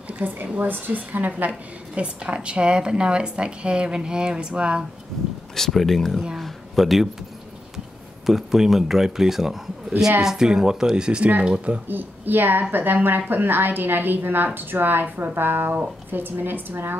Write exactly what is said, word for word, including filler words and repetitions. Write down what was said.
Because it was just kind of like this patch here, but now it's like here and here as well. Spreading. Uh. Yeah. But do you put, put him in a dry place or not? Is, is still in Yeah, for- water? Is he still in No, the water? Y- Yeah, but then when I put him in the iodine, I leave him out to dry for about thirty minutes to an hour.